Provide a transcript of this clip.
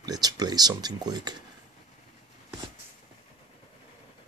Let's play something quick.